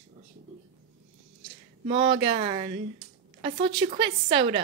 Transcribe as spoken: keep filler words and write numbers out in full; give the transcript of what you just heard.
Morgan, I thought you quit soda.